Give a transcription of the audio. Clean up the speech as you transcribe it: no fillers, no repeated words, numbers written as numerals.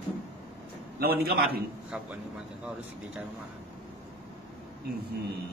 แล้ววันนี้ก็มาถึง ครับวันนี้มาถึงก็รู้สึกดีใจมากๆครับ อือหือ